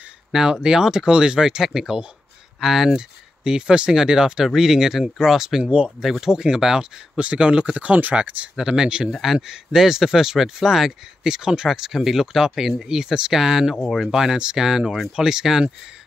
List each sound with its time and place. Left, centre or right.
0.3 s speech: centre
3.0 s speech: right
4.5 s speech: centre
5.6 s speech: right
6.2 s speech: right
7.2 s speech: right
8.5 s speech: right
9.5 s speech: centre
11.9 s speech: centre
12.8 s speech: right
13.4 s speech: centre
14.3 s speech: right
14.6 s speech: centre